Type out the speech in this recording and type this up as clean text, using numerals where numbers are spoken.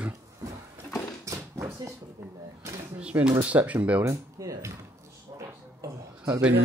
What's this would have been there? It's been a reception building. Yeah. That'd have been.